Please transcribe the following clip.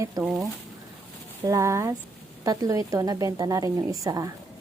Ito, plus tatlo ito, nabenta na rin yung isa.